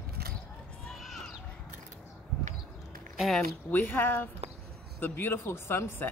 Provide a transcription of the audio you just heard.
And we have the beautiful sunset.